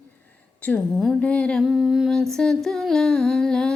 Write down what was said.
చూడరమ్మ సతులాల.